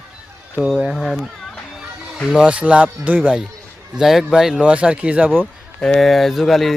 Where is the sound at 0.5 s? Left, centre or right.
Centre.